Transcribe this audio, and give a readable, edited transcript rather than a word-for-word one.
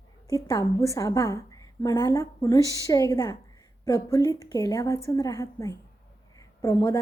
ती तांबूस आभा मनाला पुनश्च एकदा प्रफुल्लित केल्या वाचून राहत नाही. प्रमोदा.